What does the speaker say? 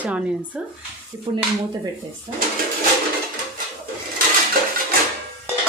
Onions ఇప్పుడు నేను మూత పెట్టేస్తాను.